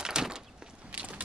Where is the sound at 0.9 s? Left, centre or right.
Right.